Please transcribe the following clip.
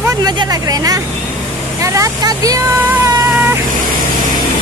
बहुत मजा लग रहा है ना रात का व्यू।